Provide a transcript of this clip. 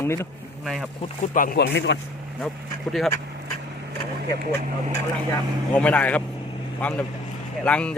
นี่ดู ในครับ ขุดปากกวางนิดก่อน ครับขุดดีครับ แค่ปวดเอาเอาลังยาก โอ้ไม่ได้ครับความจะ ลัง